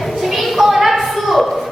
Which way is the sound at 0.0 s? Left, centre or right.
Centre.